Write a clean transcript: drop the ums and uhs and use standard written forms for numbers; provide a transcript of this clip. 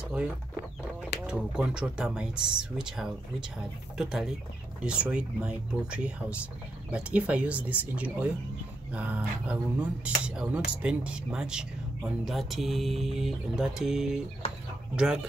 Oil to control termites, which had totally destroyed my poultry house. But if I use this engine oil, I will not spend much on that drug.